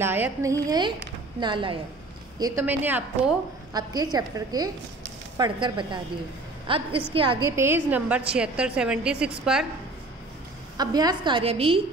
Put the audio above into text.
लायक नहीं है, नालायक। ये तो मैंने आपको आपके चैप्टर के पढ़कर बता दिए। अब इसके आगे पेज नंबर 76 पर अभ्यास कार्य भी।